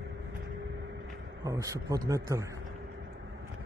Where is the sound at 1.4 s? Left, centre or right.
Centre.